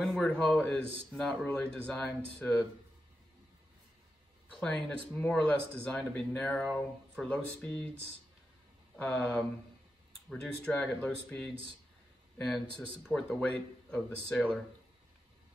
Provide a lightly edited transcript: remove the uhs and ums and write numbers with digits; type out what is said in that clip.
Windward hull is not really designed to plane. It's more or less designed to be narrow for low speeds, reduce drag at low speeds, and to support the weight of the sailor.